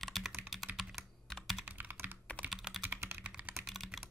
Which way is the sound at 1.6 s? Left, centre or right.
Right.